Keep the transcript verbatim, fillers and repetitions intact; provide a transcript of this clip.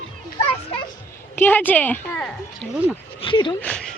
কি হয়েছে? চলো না।